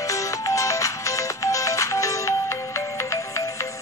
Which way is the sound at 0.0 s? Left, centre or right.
Left.